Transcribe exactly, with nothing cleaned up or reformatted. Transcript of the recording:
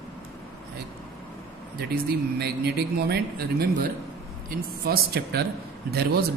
That is the magnetic moment. Remember, in first chapter there was.